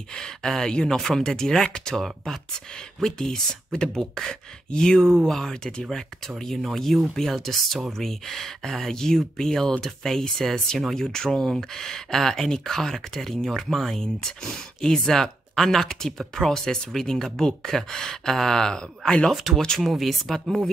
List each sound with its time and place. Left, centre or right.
0.1 s speech: centre
5.9 s speech: centre
19.3 s speech: centre